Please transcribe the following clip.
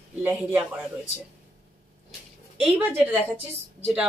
লেহেরিয়া করা রয়েছে। এইবার যেটা দেখাচ্ছি, যেটা